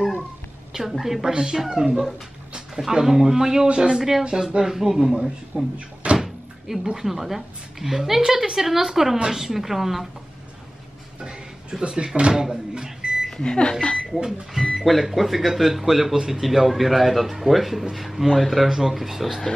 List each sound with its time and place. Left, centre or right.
1.0 s speech: centre
3.6 s speech: right
5.5 s speech: right
6.1 s speech: centre
11.7 s speech: centre
13.4 s speech: left
14.2 s speech: centre